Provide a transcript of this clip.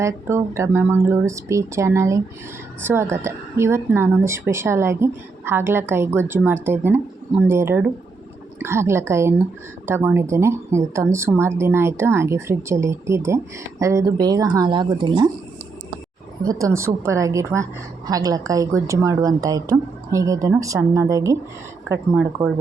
Back to Ramya Mangaluru speech ಚಾನಲಿಗೆ ಸ್ವಾಗತ. ಇವತ್ತು ನಾನೊಂದು ಸ್ಪೆಷಲಾಗಿ ಹಾಗಲಕಾಯಿ ಗೊಜ್ಜು ಮಾಡ್ತಾಯಿದ್ದೇನೆ. ಒಂದೆರಡು ಹಾಗಲಕಾಯಿಯನ್ನು ತಗೊಂಡಿದ್ದೇನೆ. ಇದು ತಂದು ಸುಮಾರು ದಿನ ಆಯಿತು, ಹಾಗೆ ಫ್ರಿಜ್ಜಲ್ಲಿ ಇಟ್ಟಿದ್ದೆ. ಆದರೆ ಇದು ಬೇಗ ಹಾಳಾಗೋದಿಲ್ಲ. ಇವತ್ತೊಂದು ಸೂಪರಾಗಿರುವ ಹಾಗಲಕಾಯಿ ಗೊಜ್ಜು ಮಾಡುವಂತಾಯಿತು. ಈಗ ಇದನ್ನು ಸಣ್ಣದಾಗಿ ಕಟ್ ಮಾಡಿಕೊಳ್ಬೇಕು.